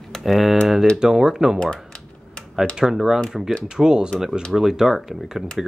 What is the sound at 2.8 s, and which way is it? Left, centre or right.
Speech, centre.